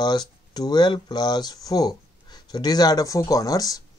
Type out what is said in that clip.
Plus 12 plus 4. So these are the four corners.